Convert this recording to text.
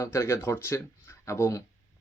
ধরছে এবং।